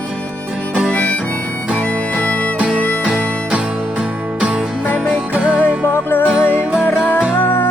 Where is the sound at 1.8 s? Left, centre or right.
Left.